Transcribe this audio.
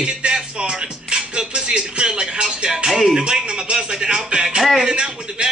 Get that far. Good pussy at the crib like a house cat. Hey. They're waiting on my buzz like the Outback. Hey. In and out with the bag.